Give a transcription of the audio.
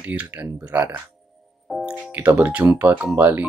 Hadir dan berada. Kita berjumpa kembali.